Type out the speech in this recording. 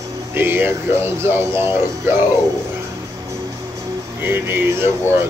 The echoes of long ago. In either world.